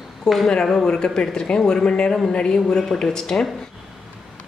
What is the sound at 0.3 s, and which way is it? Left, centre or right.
A woman's voice, centre.